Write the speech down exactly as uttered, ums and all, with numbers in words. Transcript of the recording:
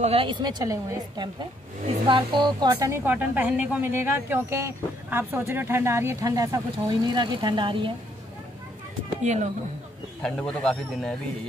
वगैरह इसमें चले हुए हैं इस टाइम पे। इस बार तो कॉटन ही कॉटन पहनने को मिलेगा, क्योंकि आप सोच रहे हो ठंड आ रही है, ठंड ऐसा कुछ हो ही नहीं रहा कि ठंड आ रही है। ये लो, ठंड को तो काफ़ी दिन है अभी।